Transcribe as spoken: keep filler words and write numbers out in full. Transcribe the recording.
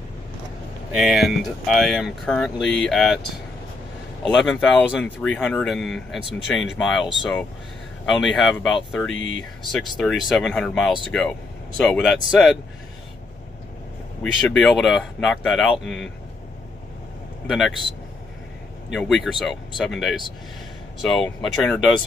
And I am currently at eleven thousand three hundred and, and some change miles. So I only have about thirty-six, thirty-seven hundred miles to go. So with that said, we should be able to knock that out in the next, you know, week or so, seven days. So my trainer does